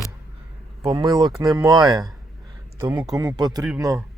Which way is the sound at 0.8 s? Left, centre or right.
Centre.